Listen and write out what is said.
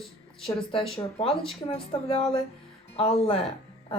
Через те, що палички ми вставляли, але.